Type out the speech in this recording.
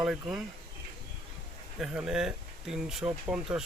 আলাইকুম। এখানে 350।